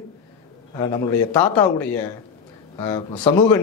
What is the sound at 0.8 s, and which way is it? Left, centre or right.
Speech, centre.